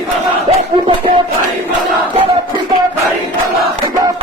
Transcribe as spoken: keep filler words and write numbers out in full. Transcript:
এক।